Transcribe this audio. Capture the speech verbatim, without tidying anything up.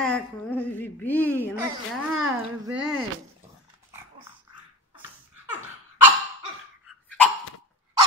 Bibi, anda cá, bebê.